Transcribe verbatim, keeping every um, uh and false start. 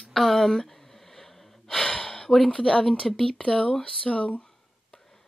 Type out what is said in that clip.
Um, waiting for the oven to beep though, so.